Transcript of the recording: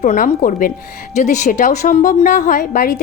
প্রণাম করবেন। যদি সেটাও সম্ভব না হয়, বাড়িতে।